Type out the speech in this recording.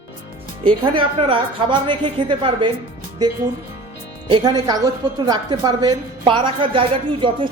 এখানে আপনারা খাবার রেখে খেতে পারবেন। দেখুন, এখানে কাগজপত্র রাখতে পারবেন। পা রাখার জায়গাটিও যথেষ্ট।